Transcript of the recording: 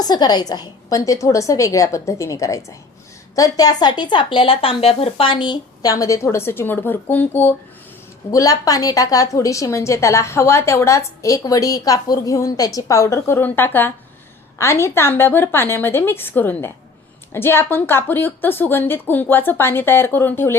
असं करायचं आहे, पण ते थोडंसं वेगळ्या पद्धतीने करायचं आहे. तर त्यासाठीच आपल्याला तांब्याभर पाणी, त्यामध्ये थोडंसं चिमूटभर कुंकू, गुलाब पाणी टाका थोडीशी, म्हणजे त्याला हवा तेवढाच एक वडी कापूर घेऊन त्याची पावडर करून टाका आणि तांब्याभर पाण्यामध्ये मिक्स करून द्या. जे आपण कापूरयुक्त सुगंधित कुंकवाचं पाणी तयार करून ठेवले.